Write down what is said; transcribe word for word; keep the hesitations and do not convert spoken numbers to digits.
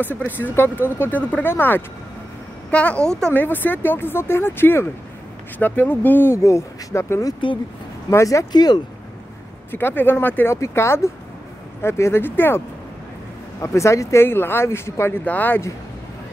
Você precisa, cobre todo o conteúdo programático. Tá? Ou também você tem outras alternativas. Estudar pelo Google, estudar pelo YouTube, mas é aquilo. Ficar pegando material picado é perda de tempo. Apesar de ter lives de qualidade.